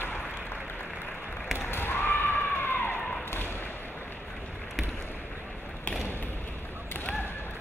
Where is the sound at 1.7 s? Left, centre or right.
Left.